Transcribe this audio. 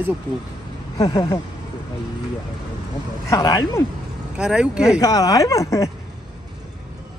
Eu pouco. Aí, ó. Caralho, mano. Caralho, o quê? Caralho, mano.